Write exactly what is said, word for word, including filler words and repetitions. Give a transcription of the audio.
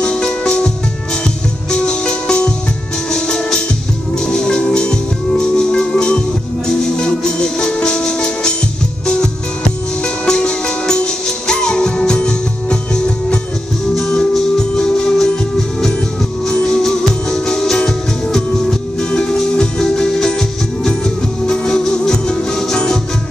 (no speech)